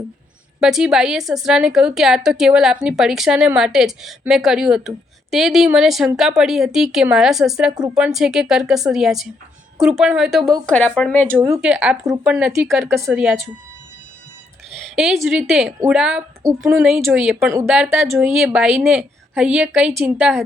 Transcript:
પછી બાઈએ સસરાને કહ્યું કે આ તો કેવલ આપની પરીક્ષાને માટે જ મેં કર્યું હતું. તે દી મને શંકા પડી હતી કે મારા સસરા કૃપણ છે કે કરકસરિયા છે. કૃપણ હોય તો બહુ ખરા, પણ મેં જોયું કે આપ કૃપણ નથી, કરકસરિયા છો. એ જ રીતે ઉડાઉપણું નહીં જોઈએ, પણ ઉદારતા જોઈએ. બાઈને હૈયે કંઈ ચિંતા હતી.